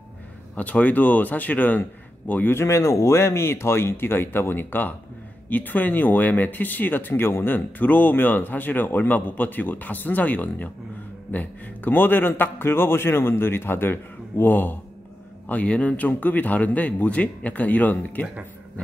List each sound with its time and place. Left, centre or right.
0.6 s speech: left
2.5 s a man's voice: left